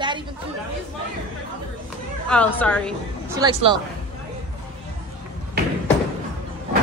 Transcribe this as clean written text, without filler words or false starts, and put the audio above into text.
That even cute? Oh, sorry. She likes slow.